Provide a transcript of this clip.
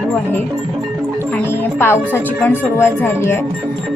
आहे आणि पावसाची पण सुरुवात झाली आहे.